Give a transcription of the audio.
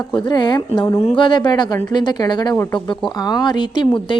ಹಾಕಿದ್ರೆ ನಾವು ನುಂಗೋದೇ ಬೇಡ, ಗಂಟ್ಲಿಂದ ಕೆಳಗಡೆ ಹೊರಟೋಗ್ಬೇಕು, ಆ ರೀತಿ ಮುದ್ದೆ.